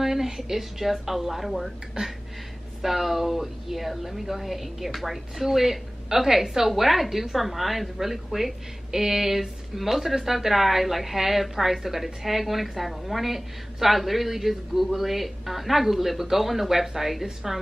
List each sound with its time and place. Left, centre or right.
0.0 s a woman's voice: centre
2.0 s a sound: centre
2.8 s a woman's voice: centre